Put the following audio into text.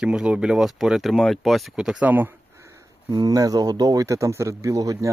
Які, можливо, біля вас поряд тримають пасіку, так само не загодовуйте там серед білого дня.